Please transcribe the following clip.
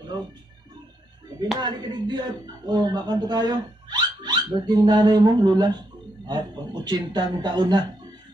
Hello? Sabi na, halika digdi at oh, makanto tayo. Birthday ni nanay mo, Lula. At pang 80 taon na.